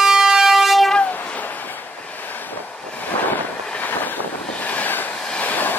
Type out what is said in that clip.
(no speech)